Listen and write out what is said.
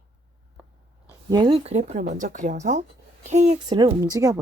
얘의 그래프를 먼저 그려서 kx를 움직여.